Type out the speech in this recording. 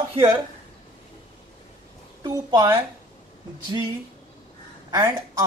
Here 2 pi, G and R.